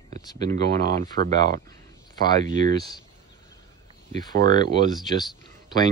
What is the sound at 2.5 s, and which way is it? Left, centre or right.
Speech, centre.